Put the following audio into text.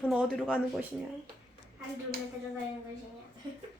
어디로 가는 것이냐? 안드로메다로 가는 것이냐?